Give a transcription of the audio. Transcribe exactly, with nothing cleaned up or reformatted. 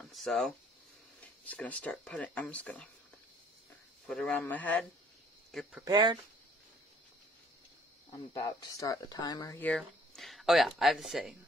So, I'm just gonna start putting, I'm just gonna put it around my head. Get prepared. I'm about to start the timer here. Oh yeah, I have to say,